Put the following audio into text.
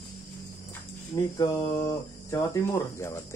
Ini ke Jawa Timur. Jawa.